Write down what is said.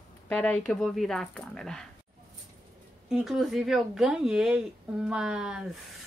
Pera aí que eu vou virar a câmera. Inclusive eu ganhei umas.